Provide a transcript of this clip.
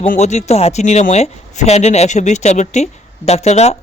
এবং অতিরিক্ত হাঁচি নিরাময়ে ফেনাডিন 120 ট্যাবলেটটি ডাক্তাররা।